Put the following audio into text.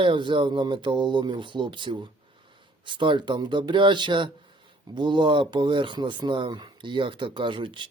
Я взяв на металоломі в хлопців. Сталь там добряча, була поверхностна, як то кажуть,